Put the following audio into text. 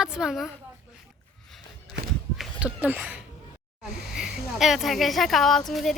At bana. Tuttum. Evet arkadaşlar, kahvaltımızı yedik.